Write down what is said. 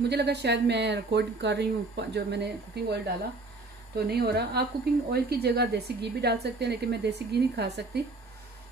मुझे लगा शायद मैं रिकॉर्ड कर रही हूँ, जो मैंने कुकिंग ऑयल डाला तो नहीं हो रहा। आप कुकिंग ऑयल की जगह देसी घी भी डाल सकते हैं, लेकिन मैं देसी घी नहीं खा सकती।